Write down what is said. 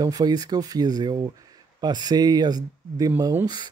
Então foi isso que eu fiz. Eu passei as demãos.